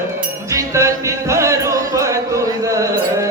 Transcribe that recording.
जिथ तिथ रूप तुझ.